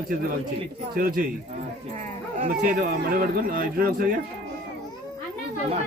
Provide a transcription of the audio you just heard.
చేతి చేయి, చేయి, చేయి, అమ్మ చేతి మడి పట్టుకొని ఇటు ఒకసారి.